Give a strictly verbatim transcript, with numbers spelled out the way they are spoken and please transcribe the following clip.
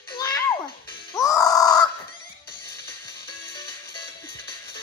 Meow.